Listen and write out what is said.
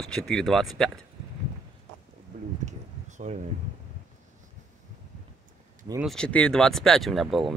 4,25. Ублюдки. Sorry. Минус 4,25 у меня было.